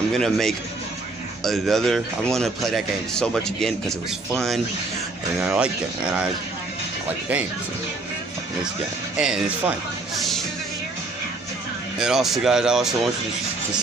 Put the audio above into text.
I'm gonna make another. I'm gonna play that game so much again because it was fun, and I like it, and I like the game. So, this game, and it's fun. And also, guys, I also want you to